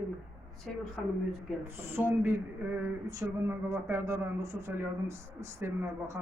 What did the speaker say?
Sevil xanım özü gəlib. Son bir 3 il bundan qabaq Bərdə rayonunda sosial yardım sisteminə baxan.